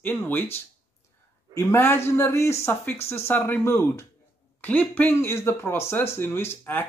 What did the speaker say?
in which imaginary suffixes are removed. Clipping is the process in which